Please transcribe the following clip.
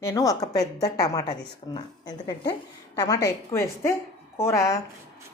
నేను ఒక పెద్ద టమాటా తీసుకున్నా, ఎందుకంటే టమాటా ఎక్కువ వేస్తే కూర.